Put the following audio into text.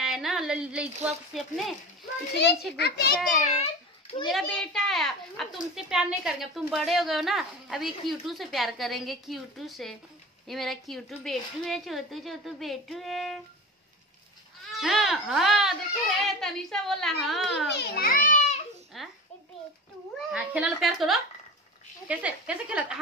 है ना लड़कुआ से अपने, इसीलिए गुस्सा है। ये मेरा बेटा है, अब तुमसे प्यार नहीं करेंगे, अब तुम बड़े हो गए हो ना, अब ये क्यूटू से प्यार करेंगे, क्यूटू से। ये मेरा क्यूटू बेटू है, छोटू छोटू बेटू है। हाँ हाँ देखो है तनिषा बोला। हाँ हाँ खेला लो, प्यार करो। कैसे कैसे खेला?